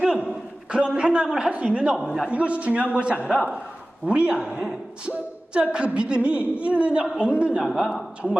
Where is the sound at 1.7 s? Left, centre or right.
Right.